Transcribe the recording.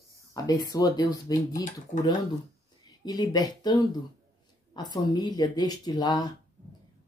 Abençoa, Deus bendito, curando e libertando a família deste lar.